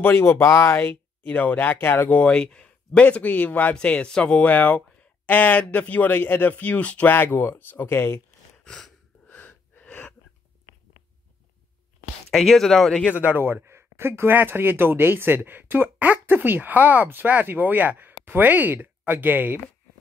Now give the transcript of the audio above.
Nobody will buy, you know, that category. Basically, what I'm saying is Silverwell and a few other and a few stragglers, okay? And here's another one. Congrats on your donation to actively harm trash people. Oh yeah, played a game.